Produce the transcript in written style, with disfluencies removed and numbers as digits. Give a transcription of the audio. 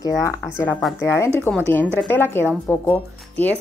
Queda hacia la parte de adentro y como tiene entretela queda un poco tiesa.